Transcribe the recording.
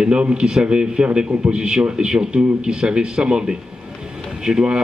Un homme qui savait faire des compositions et surtout qui savait s'amender. Je dois